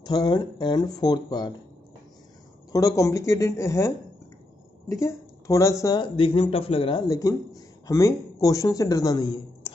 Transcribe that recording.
Third and fourth part थोड़ा complicated है, ठीक है, थोड़ा सा देखने में टफ लग रहा है, लेकिन हमें क्वेश्चन से डरना नहीं है।